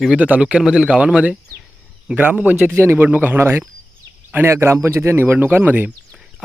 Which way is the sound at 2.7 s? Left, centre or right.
Right.